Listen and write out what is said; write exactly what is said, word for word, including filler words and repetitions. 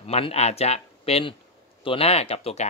มันอาจจะเป็นตัวหน้ากับตัวกลาง